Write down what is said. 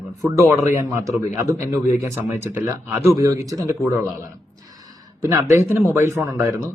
Food order ചെയ്യാൻ മാത്രം ഉപയോഗിക്കും. അതും എന്നെ ഉപയോഗിക്കാൻ സമ്മതിച്ചിട്ടില്ല. അത് ഉപയോഗിച്ചത് എന്റെ കൂടെയുള്ള ആളാണ്. പിന്നെ അദ്ദേഹത്തിന് മൊബൈൽ ഫോൺ ഉണ്ടായിരുന്നു.